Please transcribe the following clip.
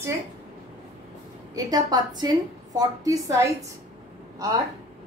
এটা পাচ্ছেন 40 সাইজ আর।